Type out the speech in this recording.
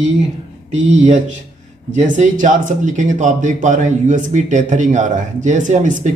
TH जैसे ही 4 शब्द लिखेंगे तो आप देख पा रहे हैं USB tethering आ रहा है। जैसे हम इस पर